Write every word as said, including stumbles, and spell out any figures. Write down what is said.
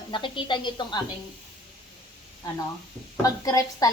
Nakikita niyo itong aking ano, pag crepes talaga.